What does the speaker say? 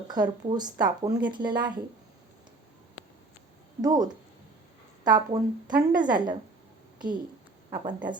खरपूस तापून घेतलेलं आहे. दूध तापून थंड झालं की आपण त्याचं.